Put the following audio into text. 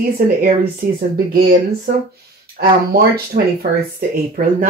Season, the Aries season begins March 21st to April.